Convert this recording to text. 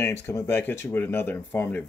James coming back at you with another informative